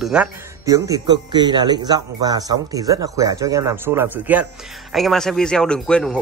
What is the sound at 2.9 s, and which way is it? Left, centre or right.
Speech, right.